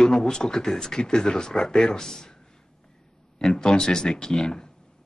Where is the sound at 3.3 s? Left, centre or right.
Centre.